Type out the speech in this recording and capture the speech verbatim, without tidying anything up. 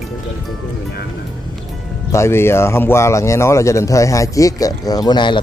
Tại vì hôm qua là nghe nói là gia đình thuê hai chiếc, rồi bữa nay là.